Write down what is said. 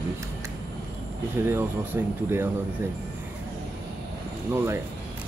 Yesterday also same, today also the same. Not like.